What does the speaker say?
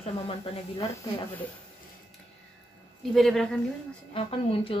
Sama mantannya Billar kayak apa deh? Dibeda-bedakan gimana maksudnya? Akan muncul.